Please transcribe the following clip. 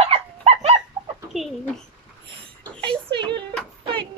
King. I swear you look funny.